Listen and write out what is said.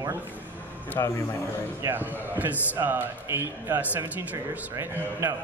You might be right. Yeah, because 17 triggers, right? No.